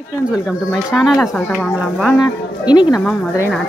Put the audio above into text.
Friends, welcome to my channel. அசால்ட்டாக வாங்கலாம் வாங்க. இன்றைக்கி நம்ம மதுரை.